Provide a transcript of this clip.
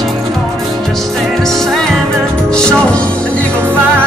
Just ain't the same, so the eagle fly.